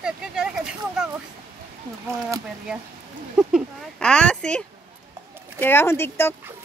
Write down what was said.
¿Qué quieres que te pongamos? Me pongan a perrear. Ah, sí. Que hagas un TikTok.